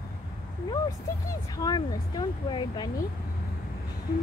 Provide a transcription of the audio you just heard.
No, Sticky's harmless. Don't worry, Bunny.